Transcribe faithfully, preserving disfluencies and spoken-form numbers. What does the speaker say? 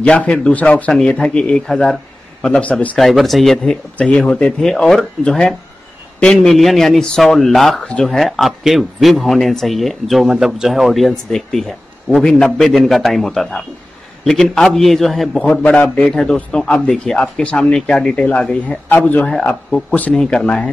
या फिर दूसरा ऑप्शन ये था कि एक हज़ार मतलब सब्सक्राइबर चाहिए थे चाहिए होते थे और जो है टेन मिलियन यानी सौ लाख जो है आपके व्यू होने चाहिए, जो मतलब जो है ऑडियंस देखती है, वो भी नब्बे दिन का टाइम होता था। लेकिन अब ये जो है बहुत बड़ा अपडेट है दोस्तों। अब देखिए आपके सामने क्या डिटेल आ गई है। अब जो है आपको कुछ नहीं करना है।